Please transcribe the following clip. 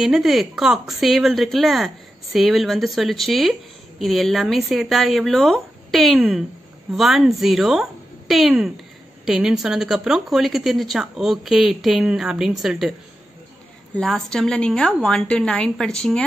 என்னது? காக், சேவல் இருக்குல்ல, சேவல் வந்து சொல்லுச்சு, இது எல்லாமே சேர்த்தா எவ்வளோ? 10. 1 0 10. 10ன்னு சொன்னதுக்கு அப்புறம் கோழிக்கு தெரிஞ்சிச்சான், ஓகே 10 அப்படின்னு சொல்லிட்டு. லாஸ்ட் டேர்ம்ல நீங்க 1 to 9 படிச்சீங்க.